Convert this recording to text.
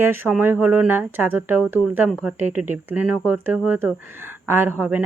আর সময় হলো না, চাদরটাও তুলতাম, ঘরটা একটু ডিপ ক্লিনও করতে হতো, আর হবে না।